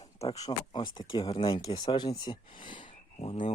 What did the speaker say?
Так що ось такі гарненькі саджанці. Вони.